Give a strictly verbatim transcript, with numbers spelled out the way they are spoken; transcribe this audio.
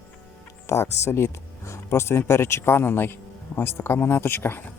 Так, солід. Просто він перечеканений. Ось така монеточка.